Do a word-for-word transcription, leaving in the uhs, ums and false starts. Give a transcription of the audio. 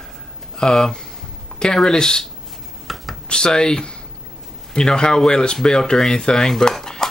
Uh, can't really say, you know, how well it's built or anything, but.